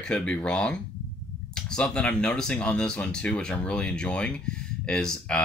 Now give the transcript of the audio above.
Could be wrong. Something I'm noticing on this one too, which I'm really enjoying, is